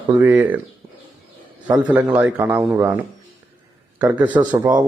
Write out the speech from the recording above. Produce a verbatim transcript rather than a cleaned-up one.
പൊതുവെ സൽഫലങ്ങളായി കാണാവുന്നതാണ്. കർക്കശ സ്വഭാവം.